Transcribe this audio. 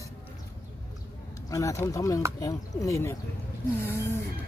អាណាធំធំយ៉ាងនេះនេះ។